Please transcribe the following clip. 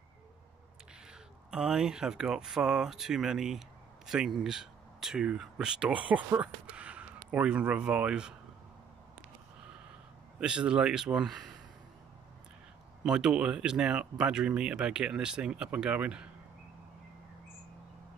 I have got far too many things to restore or even revive. This is the latest one. My daughter is now badgering me about getting this thing up and going.